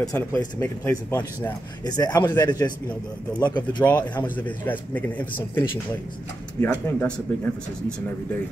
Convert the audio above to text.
A ton of plays to making plays in bunches now. Is that how much of that is just, the luck of the draw, and how much of it is you guys making an emphasis on finishing plays? Yeah, I think that's a big emphasis each and every day.